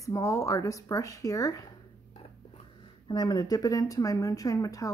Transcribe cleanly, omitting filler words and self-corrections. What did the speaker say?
Small artist brush here, and I'm going to dip it into my Moonshine